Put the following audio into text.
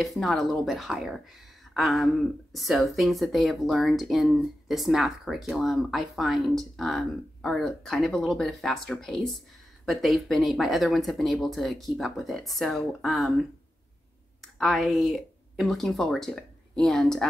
If not a little bit higher. So things that they have learned in this math curriculum, I find are kind of a little bit of faster pace, but my other ones have been able to keep up with it. So I am looking forward to it. And